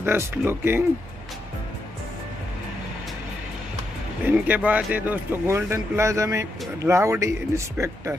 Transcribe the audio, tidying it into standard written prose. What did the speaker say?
जबरदस्त लुकिंग। इनके बाद है दोस्तों गोल्डन प्लाजा में रावड़ी इंस्पेक्टर।